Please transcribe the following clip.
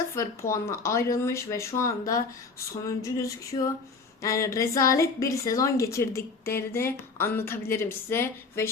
0 puanla ayrılmış ve şu anda sonuncu gözüküyor. Yani rezalet bir sezon geçirdiklerini anlatabilirim size ve